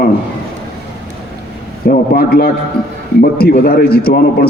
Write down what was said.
એમાં 5 લાખ મતથી વધારે જીતવાનો પણ.